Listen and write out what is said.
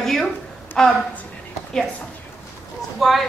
You? Yes. Why?